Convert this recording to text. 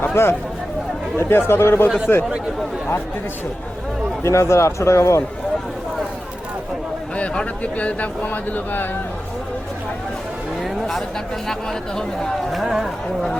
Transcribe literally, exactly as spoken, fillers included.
আপনার এই পেঁয়াজ কত করে বলতেছে? আটত্রিশশো। তিন হাজার আটশো টাকা মন। ভাই, হঠাৎ করে পেঁয়াজের দাম কমা দিল ভাই, সারের দামটা না কমালে তো হবে না। হ্যাঁ।